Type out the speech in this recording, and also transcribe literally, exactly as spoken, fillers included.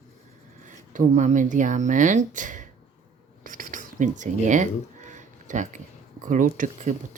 Tu mamy diament. Więcej nie. Tak, kluczyk chyba.